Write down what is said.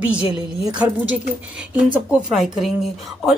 बीजे ले लिए खरबूजे के, इन सबको फ्राई करेंगे। और।